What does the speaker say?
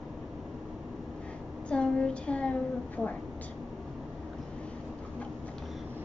The Reuters Report.